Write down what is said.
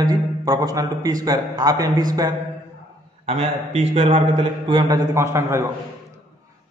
Energy proportional to P square, half m v square. ଆମେ P square ବାହାର କରିଦେଲେ, two ଏମ୍ଟା ଯଦି କନଷ୍ଟାଣ୍ଟ ରହିବ।